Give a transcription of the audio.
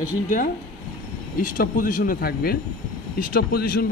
মেশিনটা স্টপ পজিশনে থাকবে। Stop position.